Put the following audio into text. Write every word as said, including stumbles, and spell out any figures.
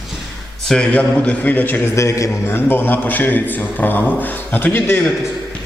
Це як буде хвиля через деякий момент, бо вона поширюється вправо. А тоді дивитесь.